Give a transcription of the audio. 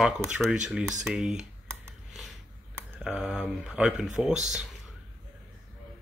Cycle through till you see OpenForce.